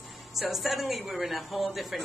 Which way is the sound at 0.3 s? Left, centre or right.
Centre.